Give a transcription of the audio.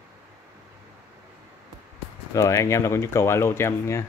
Rồi anh em nào có nhu cầu alo cho em nhé.